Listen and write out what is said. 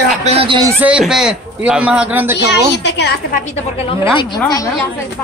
Apenas 16, pe. Y yo más grande que vos. Y ahí te quedaste, papito, porque el hombre de 15 años ya se